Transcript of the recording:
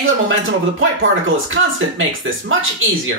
Angular momentum of the point particle is constant makes this much easier.